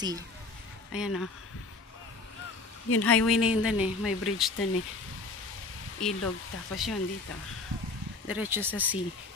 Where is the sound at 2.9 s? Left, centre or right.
Left.